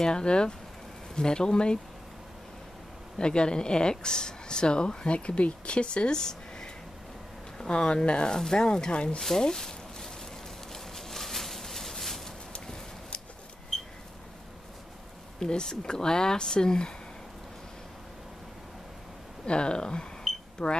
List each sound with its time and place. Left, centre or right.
0.1 s speech: left
3.2 s speech: left
8.4 s speech: left
8.9 s speech: left
9.4 s a sound: centre
15.4 s speech: left
19.4 s speech: left